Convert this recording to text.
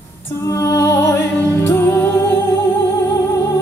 Time to.